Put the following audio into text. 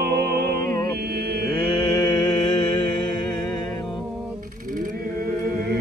Аминь.